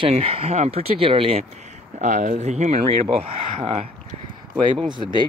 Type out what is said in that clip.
Particularly the human readable labels, the date.